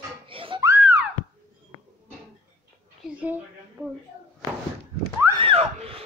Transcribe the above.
Güzel.